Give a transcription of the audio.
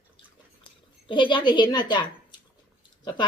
ก็เฮ็ดอย่างที่เห็นน่ะจ้ะ สไต